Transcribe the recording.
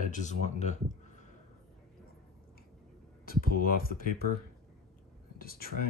Edge is wanting to pull off the paper. Just try.